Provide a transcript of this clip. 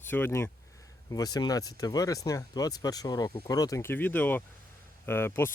Сьогодні 18 вересня 2021 року. Коротеньке відео по